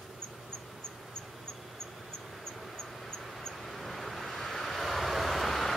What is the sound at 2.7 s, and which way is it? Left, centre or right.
Vehicle, centre.